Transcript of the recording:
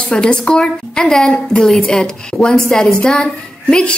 For Discord and then delete it. Once that is done, make